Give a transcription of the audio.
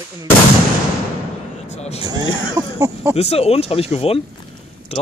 Alter Schwede. Siehste, und? Habe ich gewonnen?